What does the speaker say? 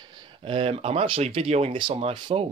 I'm actually videoing this on my phone.